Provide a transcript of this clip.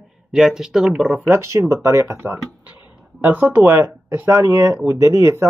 جاي تشتغل بال reflection بالطريقة الثانية. الخطوة الثانية والدليل الثاني.